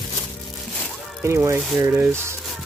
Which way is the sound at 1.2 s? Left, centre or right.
Right.